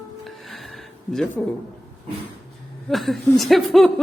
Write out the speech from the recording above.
Jefu Jefu.